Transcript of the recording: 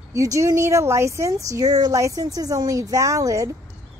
You do need a license. Your license is only valid